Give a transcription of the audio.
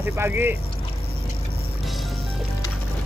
Masih pagi.